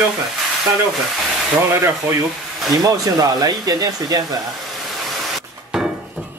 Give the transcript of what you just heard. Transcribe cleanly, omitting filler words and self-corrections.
椒粉、大料粉，然后来点蚝油，礼貌性的来一点点水淀粉。